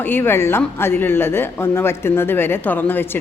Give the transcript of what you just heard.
ഈ വെള്ളം അതിലുള്ളത് ഒന്ന് വറ്റുന്നത് വരെ തുറന്ന് വെച്ചിട്ട്.